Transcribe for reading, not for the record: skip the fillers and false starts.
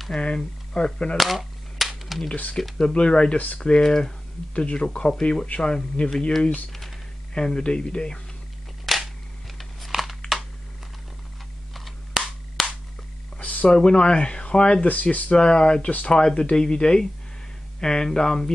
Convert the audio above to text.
And open it up. You just get the Blu-ray disc there, digital copy, which I never use, and the DVD. So when I hired this yesterday, I just hired the DVD, and